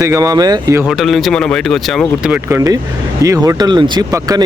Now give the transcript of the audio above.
గమామే ఈ హోటల్ నుంచి మనం బయటకు వచ్చాము, గుర్తుపెట్టుకోండి. ఈ హోటల్ నుంచి పక్కనే